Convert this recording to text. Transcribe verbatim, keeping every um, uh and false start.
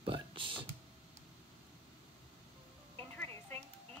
But Introducing.